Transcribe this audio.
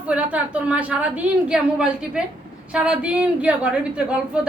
পড়া থাক, তোর মা সারাদিন গিয়া মোবাইল টিপে, সারাদিন গিয়া ঘরের ভিতরে গল্প।